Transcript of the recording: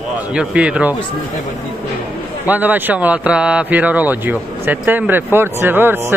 Signor Pietro, quando facciamo l'altra fiera orologico? Settembre, forse.